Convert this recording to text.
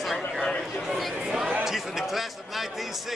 She's from the class of 1960.